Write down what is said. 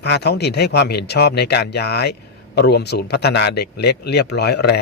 ภาท้องถิ่นให้ความเห็นชอบในการย้าย รวมศูนย์พัฒนาเด็กเล็กเรียบร้อยแล้ว